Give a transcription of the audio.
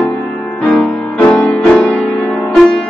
(no speech)